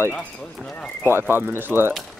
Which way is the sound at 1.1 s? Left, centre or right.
Right.